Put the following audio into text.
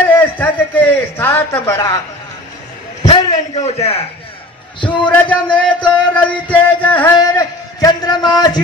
तेरे सदके सात बारात। फेर वेन केवच, सूरज में तो रवि तेज है रे, चंद्रमा।